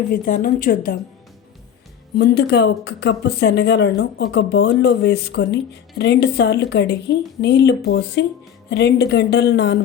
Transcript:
విధానం చూద్దాం. ముందుగా 1 కప్పు శనగలను ఒక బౌల్లో వేసుకొని 2 సార్లు కడిగి నీళ్లు పోసి 2 గంటలు.